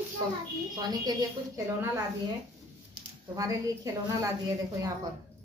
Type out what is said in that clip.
सोनी के लिए कुछ खिलौना ला दिए, तुम्हारे लिए खिलौना ला दिए। देखो यहाँ पर।